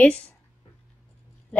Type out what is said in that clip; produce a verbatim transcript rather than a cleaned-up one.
Is.